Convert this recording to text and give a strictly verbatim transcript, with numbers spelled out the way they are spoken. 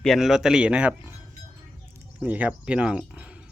เปลี่ยนโรตารี่นะครับ นี่ครับพี่น้อง